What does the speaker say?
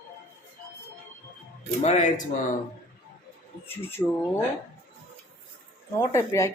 ஒரு மாதிரி ஆயிடுச்சுமா. அச்சோ, நோட்டை இப்படி ஆக்கி.